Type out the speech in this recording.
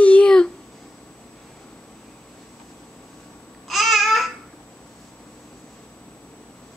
You.